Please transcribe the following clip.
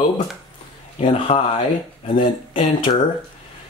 And hi, and then enter.